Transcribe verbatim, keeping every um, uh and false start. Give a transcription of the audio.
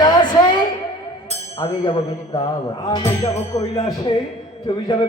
কৈলাসে, আমি যাব বৃন্দাবন। আমি যাব কৈলাসে, তুমি যাবে।